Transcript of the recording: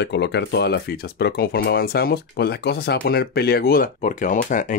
De colocar todas las fichas. Pero conforme avanzamos, pues la cosa se va a poner peliaguda, porque vamos a